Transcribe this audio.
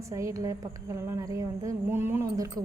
சைடில் பக்கத்துலலாம் நிறைய வந்து மூணு மூணு வந்திருக்கு.